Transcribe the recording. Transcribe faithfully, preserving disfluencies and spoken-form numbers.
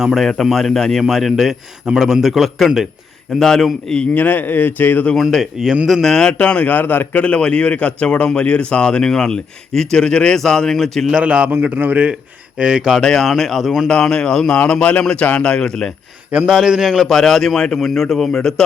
നമ്മുടെ ഏട്ടന്മാരുണ്ട്, അനിയന്മാരുണ്ട്, നമ്മുടെ ബന്ധുക്കളൊക്കെ ഉണ്ട്. എന്തായാലും ഇങ്ങനെ ചെയ്തത് കൊണ്ട് എന്ത് നേട്ടമാണ്. കാരണം തരക്കേടില്ല, വലിയൊരു കച്ചവടം, വലിയൊരു സാധനങ്ങളാണല്ലേ. ഈ ചെറിയ ചെറിയ സാധനങ്ങൾ ചില്ലറ ലാഭം കിട്ടുന്ന ഒരു കടയാണ്. അതുകൊണ്ടാണ് അത് നാടൻ പാല് നമ്മൾ ചായ ഉണ്ടാക്കിയിട്ടില്ലേ. എന്തായാലും ഇതിന് ഞങ്ങൾ പരാതിയുമായിട്ട് മുന്നോട്ട് പോകും. എടുത്ത.